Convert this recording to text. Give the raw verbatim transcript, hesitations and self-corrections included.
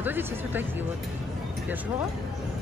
Тут здесь есть вот такие вот бежевого.